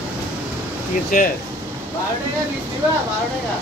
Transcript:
ঠিক আছে। 12 টাকা পিস দিবা, 12 টাকা।